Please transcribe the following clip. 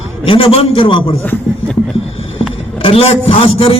એને બંધ કરવા પડશે. એટલે ખાસ કરી.